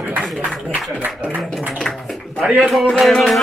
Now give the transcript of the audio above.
ありがとうございます。